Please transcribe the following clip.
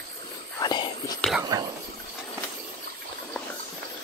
ອັນນີ້ອີກຫຼັງໜຶ່ງ.